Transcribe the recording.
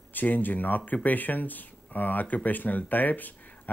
Change in occupations, occupational types.